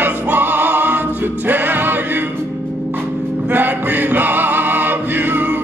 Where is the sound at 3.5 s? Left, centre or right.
Right.